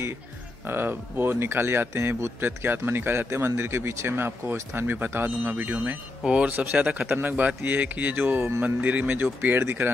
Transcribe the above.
वो निकाले जाते हैं, भूत प्रेत की आत्मा निकाले जाते हैं मंदिर के पीछे। मैं आपको वो स्थान भी बता दूंगा वीडियो में। और सबसे ज़्यादा खतरनाक बात यह है कि ये जो मंदिर में जो पेड़ दिख रहा है।